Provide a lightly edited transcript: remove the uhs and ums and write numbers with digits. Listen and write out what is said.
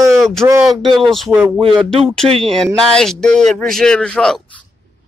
Drug dealers will do to you and nice, dead, rich, every folks.